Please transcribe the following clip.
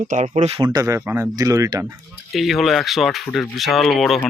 তারপরে ফোনটা মানে দিল রিটার্ন। এই হলো 108 ফুটের বিশাল বড়।